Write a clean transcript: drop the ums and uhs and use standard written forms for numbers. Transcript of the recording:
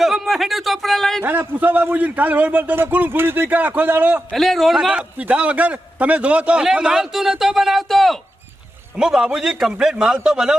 હેડો ચોપડા લઈને. ના ના, પૂછો બાબુજી, કાલ રોડ બનતો તો કોણ પૂરી થઈ કે આખો દાડો? એટલે રોડમાં પીધા વગર તમે જોવો તો આખો દાડો. એટલે માલ તું નતો બનાવતો. હું બાબુજી કમ્પ્લીટ માલ તો બનાવ.